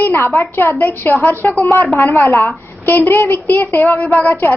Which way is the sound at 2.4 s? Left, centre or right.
Left.